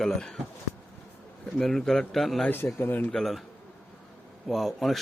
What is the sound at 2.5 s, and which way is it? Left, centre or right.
Speech, left.